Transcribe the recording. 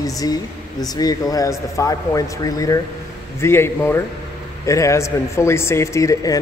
Z. This vehicle has the 5.3 liter V8 motor. It has been fully safetied and